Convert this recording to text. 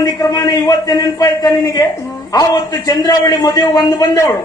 ಕ್ರಮಾನ ಇವತ್ತೇ ನೆನಪಾಯ್ತಾ ನಿನಗೆ? ಆವತ್ತು ಚಂದ್ರಾವಳಿ ಮದುವೆ ಒಂದು ಬಂದವಳು.